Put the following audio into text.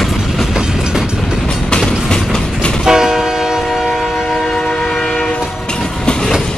(no speech)